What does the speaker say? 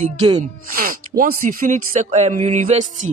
Again. Once you finish university.